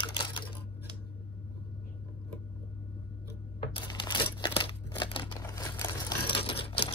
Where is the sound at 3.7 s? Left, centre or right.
Centre.